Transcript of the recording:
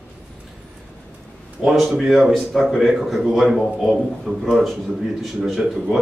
Ono što bi, evo, isto tako rekao kad govorimo o ukupnom proračunu za 2024.